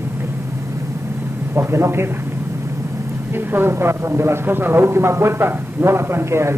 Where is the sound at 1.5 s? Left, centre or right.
Right.